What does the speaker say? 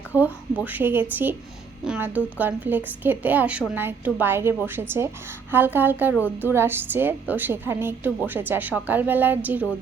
দেখো বসে গেছি দুধ কর্নফ্লেক্স খেতে, আর সোনা একটু বাইরে বসেছে, হালকা হালকা রোদ্দুর আসছে, তো সেখানে একটু বসেছে। আর সকালবেলার যে রোদ।